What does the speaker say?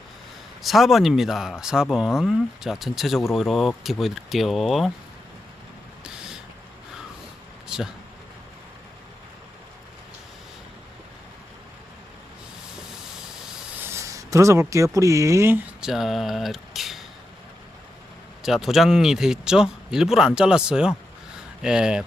4번입니다. 4번. 자, 전체적으로 이렇게 보여드릴게요. 자, 들어서 볼게요. 뿌리. 자, 이렇게. 자, 도장이 돼 있죠? 일부러 안 잘랐어요. 예.